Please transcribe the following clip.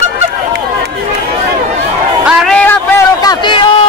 ¡Arriba Pedro Castillo!